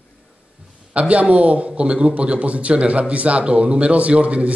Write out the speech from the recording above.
Abbiamo, come gruppo di opposizione, ravvisato numerosi ordini di